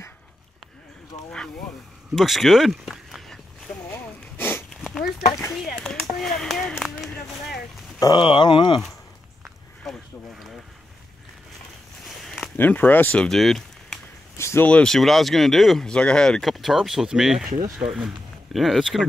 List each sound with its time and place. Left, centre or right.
2.1 s a sound: centre
3.9 s a sound: left
4.8 s a sound: centre
5.5 s speech: centre
8.1 s speech: left
12.5 s speech: left
13.2 s speech: centre
14.3 s speech: left
14.7 s speech: centre